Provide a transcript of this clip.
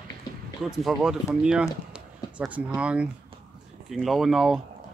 Kurz ein paar Worte von mir. Sachsenhagen gegen Lauenau.